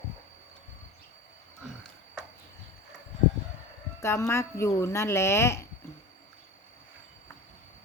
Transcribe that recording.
กะมักอยู่นั่นแหละ